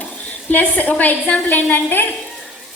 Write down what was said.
Plus ఒక example ఏంటంటే.